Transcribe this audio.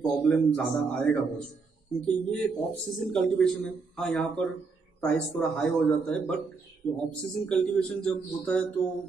Problem ज़्यादा आएगा बस, क्योंकि ये off season cultivation है। हाँ, यहाँ पर प्राइस थोड़ा हाई हो जाता है, बट ये off season cultivation जब होता है तो।